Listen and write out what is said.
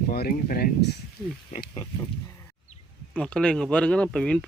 பாருங்க ஃப்ரெண்ட்ஸ். மக்களை இங்கே பாருங்க, நான் இப்போ மீன்.